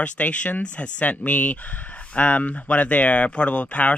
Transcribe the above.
Stations has sent me one of their portable power